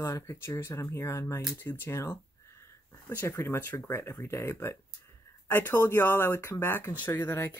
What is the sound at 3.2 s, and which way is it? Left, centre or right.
Speech, left.